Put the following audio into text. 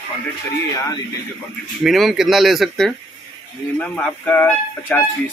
Contact करिए यहाँ retail के कांटेक्ट। मिनिमम कितना ले सकते हैं? मिनिमम आपका 50 पीस।